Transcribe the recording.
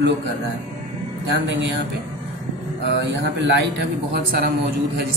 Glow कर रहा है। ध्यान देंगे यहाँ पे लाइट अभी बहुत सारा मौजूद है।